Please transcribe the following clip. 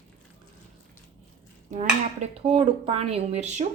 અહીંયા આપણે થોડુંક પાણી ઉમેરશું.